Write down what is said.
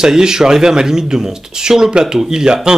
Ça y est, je suis arrivé à ma limite de monstres. Sur le plateau, il y a 1,